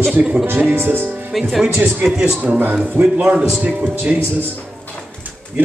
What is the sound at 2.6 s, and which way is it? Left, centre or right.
Speech, right.